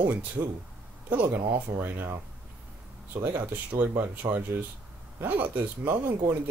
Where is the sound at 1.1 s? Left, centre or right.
Right.